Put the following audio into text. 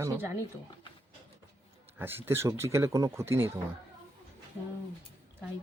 সে জানি তো। আর শীতে সবজি খেলে কোনো ক্ষতি নেই তোমার। তাই।